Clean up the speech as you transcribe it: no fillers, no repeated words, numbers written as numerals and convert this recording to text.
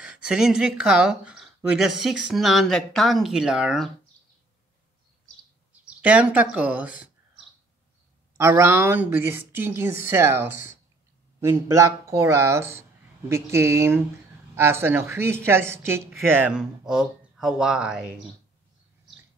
Cylindrical with the six non-rectangular tentacles around with stinging cells, when black corals became as an official state gem of Hawaii.